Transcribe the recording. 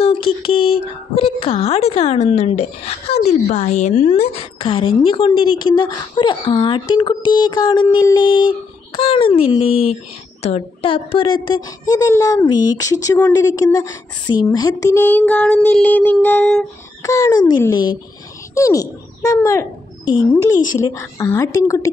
നോക്കിക്കേ, ഒരു കാട് കാണുന്നുണ്ട്. അതിൽ ഭയന്ന് കരഞ്ഞുകൊണ്ടിരിക്കുന്ന ഒരു ആട്ടിൻകുട്ടിയെ കാണുന്നില്ലേ? കാണുന്നില്ലേ? തൊട്ടപ്പുറത്ത് ഇതെല്ലാം വീക്ഷിച്ചു കൊണ്ടിരിക്കുന്ന സിംഹത്തിനെയും കാണുന്നില്ലേ? നിങ്ങൾ കാണുന്നില്ലേ? ഇനി നമ്മൾ ഇംഗ്ലീഷിൽ ആട്ടിൻകുട്ടി.